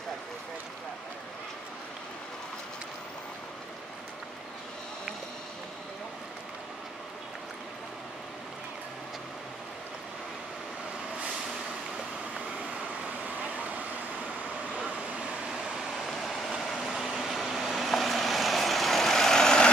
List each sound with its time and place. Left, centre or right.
16.3 s vehicle: centre